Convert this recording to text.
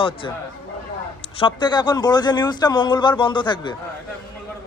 হচ্ছে। সব থেকে এখন বড় যে নিউজটা, মঙ্গলবার বন্ধ থাকবে। হ্যাঁ, এটা মঙ্গলবার।